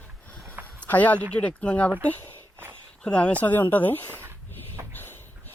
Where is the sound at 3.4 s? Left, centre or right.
Left.